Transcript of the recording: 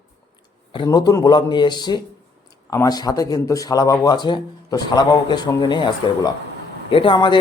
একটা নতুন ব্লগ নিয়ে এসেছি। আমার সাথে কিন্তু শালাবাবু আছে, তো শালাবাবুকে সঙ্গে নিয়ে আজকের ব্লগ। এটা আমাদের।